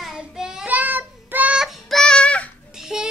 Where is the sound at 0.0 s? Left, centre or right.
Centre.